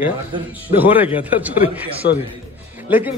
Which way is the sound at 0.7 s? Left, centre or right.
Centre.